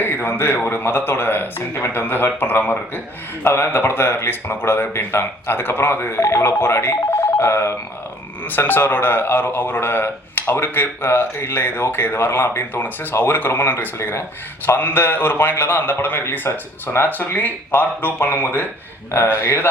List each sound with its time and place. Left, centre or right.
0.0 s a man's voice: left
8.4 s a man's voice: left
19.1 s a man's voice: left